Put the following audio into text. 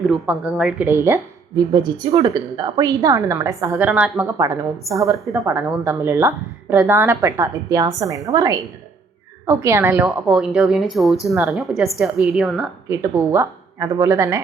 Group അംഗങ്ങൾക്കിടയിൽ വിഭജിച്ച് കൊടുക്കുന്നത്. അപ്പോൾ ഇതാണ് നമ്മുടെ സഹകരണാത്മക പഠനവും സഹവർത്തിത പഠനവും തമ്മിലുള്ള പ്രധാനപ്പെട്ട വ്യത്യാസം എന്ന് പറയുന്നത്. ഓക്കെ ആണല്ലോ. അപ്പോൾ ഇന്റർവ്യൂവിന് ചോദിച്ചെന്നറിഞ്ഞു. അപ്പോൾ ജസ്റ്റ് വീഡിയോ ഒന്ന് കേട്ടു പോവുക. അതുപോലെ തന്നെ.